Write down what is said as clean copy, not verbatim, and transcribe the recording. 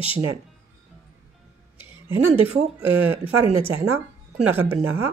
الشنان. هنا نضيفوا الفارينه تاعنا كنا غربلناها.